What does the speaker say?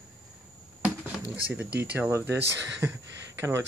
You can see the detail of this. Kind of looks